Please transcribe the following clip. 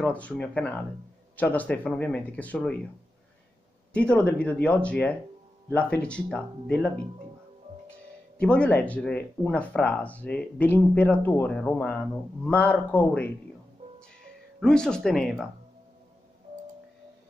Trovato sul mio canale. Ciao da Stefano, ovviamente, che sono io. Titolo del video di oggi è La felicità della vittima. Ti voglio leggere una frase dell'imperatore romano Marco Aurelio. Lui sosteneva: